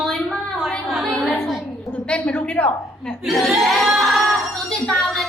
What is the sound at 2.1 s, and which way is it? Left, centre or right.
Speech, centre.